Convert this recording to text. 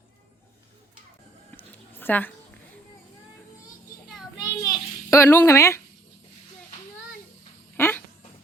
จ้ะ เอิ้นลุงทำไม ฮะ